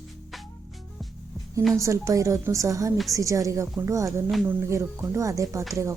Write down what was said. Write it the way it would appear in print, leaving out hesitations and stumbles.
ಇನ್ನೊಂದು ಸ್ವಲ್ಪ ಇರೋದನ್ನು ಸಹ ಮಿಕ್ಸಿ ಜಾರಿಗೆ ಹಾಕ್ಕೊಂಡು ಅದನ್ನು ನುಣ್ಣಗೆ ರುಬ್ಕೊಂಡು ಅದೇ ಪಾತ್ರೆಗೆ.